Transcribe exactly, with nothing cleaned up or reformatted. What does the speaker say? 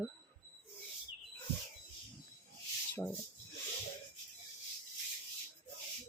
చూడండి.